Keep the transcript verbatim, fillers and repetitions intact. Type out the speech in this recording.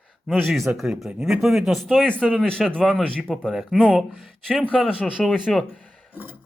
Ножі закріплені. Відповідно, з тої сторони ще два ножі поперек. Но чим хорошо, що ось о.